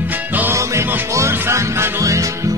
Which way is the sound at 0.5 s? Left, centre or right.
Right.